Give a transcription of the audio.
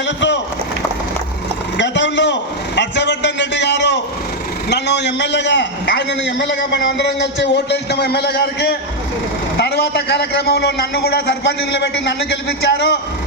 తెలుసు, గతంలో హర్షవర్ధన్ రెడ్డి గారు నన్ను ఎమ్మెల్యేగా, ఆయనను ఎమ్మెల్యేగా మనం అందరం కలిసి ఓట్లు వేసినాము ఎమ్మెల్యే గారికి. తర్వాత కార్యక్రమంలో నన్ను కూడా సర్పంచ్ నిలబెట్టి నన్ను గెలిపించారు.